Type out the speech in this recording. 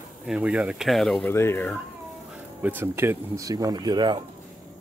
And we got a cat over there with some kittens. She want to get out.